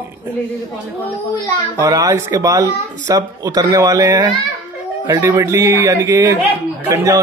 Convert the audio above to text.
और आज इसके बाल सब उतरने वाले हैं अल्टीमेटली, यानी कि गंजा।